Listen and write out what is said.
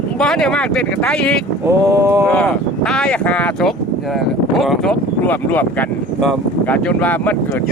บ่ทันได้มางเต็นท์ก็ตายอีก โอ้ ตายห้าศพ หกศพรวมกัน ครับ ก็จนว่ามันเกิด